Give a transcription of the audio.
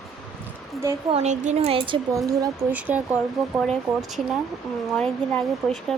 দেখো অনেক দিন হয়েছে বন্ধুরা পরিষ্কার করব করে করছি না, অনেক দিন আগে পরিষ্কার।